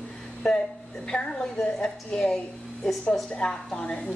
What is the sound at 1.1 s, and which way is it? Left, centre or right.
A woman's voice, centre.